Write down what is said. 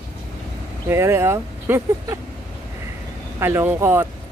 Ere, oh. Kalungkot.